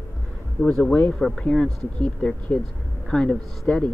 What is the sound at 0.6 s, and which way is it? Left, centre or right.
Speech, centre.